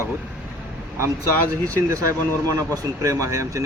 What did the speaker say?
आहोत. आमचं आजही शिंदे साहेबांवर मनापासून प्रेम आहे. आमच्या.